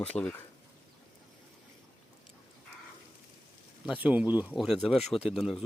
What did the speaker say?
Масловик. На цьому буду огляд завершувати. До нових.